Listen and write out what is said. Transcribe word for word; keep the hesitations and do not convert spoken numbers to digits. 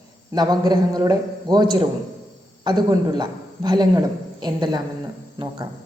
നവഗ്രഹങ്ങളുടെ ഗോചരവും അതുകൊണ്ടുള്ള ഫലങ്ങളും എന്തെല്ലാമെന്ന് നോക്കാം.